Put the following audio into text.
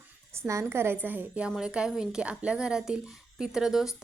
स्नान करायचं आहे. यामुळे काय होईल की आपल्या घरातील पितृदोष.